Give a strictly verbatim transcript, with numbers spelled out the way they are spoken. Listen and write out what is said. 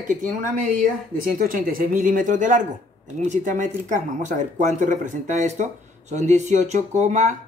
Que tiene una medida de ciento ochenta y seis milímetros de largo. Tengo mi cinta métrica, vamos a ver cuánto representa esto. Son dieciocho coma